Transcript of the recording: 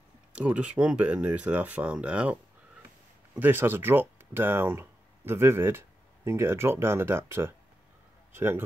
Oh, just one bit of news that I found out. This has a drop down, the Vivid, you can get a drop down adapter. So you can go